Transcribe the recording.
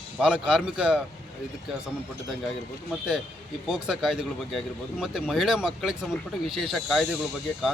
ಬಾಲ ಕಾರ್ಮಿಕ ಇದಕ್ಕೆ ಸಂಬಂಧಪಟ್ಟಿದ್ದಂಗೆ ಆಗಿರ್ಬೋದು, ಮತ್ತು ಈ ಪೋಕ್ಸೋ ಕಾಯ್ದೆಗಳ ಬಗ್ಗೆ ಆಗಿರ್ಬೋದು, ಮತ್ತು ಮಹಿಳೆ ಮಕ್ಕಳಿಗೆ ಸಂಬಂಧಪಟ್ಟ ವಿಶೇಷ ಕಾಯ್ದೆಗಳ ಬಗ್ಗೆ.